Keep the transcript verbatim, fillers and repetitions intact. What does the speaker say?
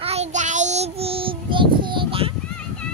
और गाइस देखिएगा।